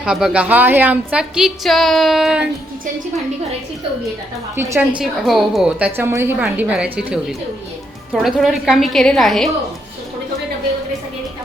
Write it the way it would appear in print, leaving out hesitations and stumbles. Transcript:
हा बघा, हा आहे आमचा किचन. किचनची भांडी भरायची ठेवली आहेत आता वापरायची किचनची, हो, त्याच्यामुळे ही भांडी भरायची ठेवली. ठेवली आहे. थोडं थोडं रिकामी केलेलं आहे. हो, थोडे थोडे डबे वगैरे सगळे.